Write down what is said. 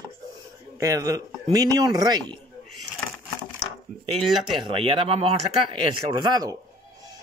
El Minion Rey de Inglaterra. Y ahora vamos a sacar el soldado.